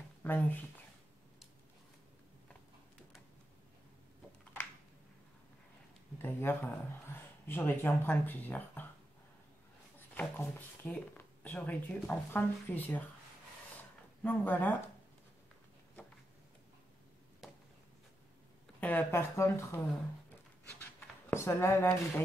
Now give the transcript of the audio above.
Magnifique. D'ailleurs, j'aurais dû en prendre plusieurs. C'est pas compliqué. J'aurais dû en prendre plusieurs. Donc voilà. Par contre, ceux-là, là, les